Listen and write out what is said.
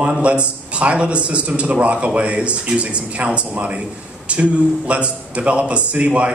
One, let's pilot a system to the Rockaways using some council money. Two, let's develop a citywide